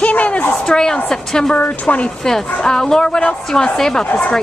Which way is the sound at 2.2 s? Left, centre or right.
Centre.